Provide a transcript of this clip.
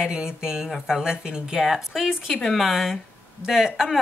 Anything or if I left any gaps. Please keep in mind that I'm not